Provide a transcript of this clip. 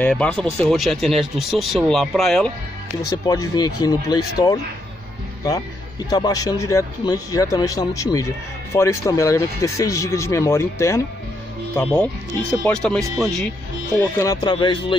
Basta você rotear a internet do seu celular para ela, que você pode vir aqui no Play Store, tá? E tá baixando diretamente na multimídia. Fora isso também, ela já vem com 16 GB de memória interna, tá bom? E você pode também expandir colocando através do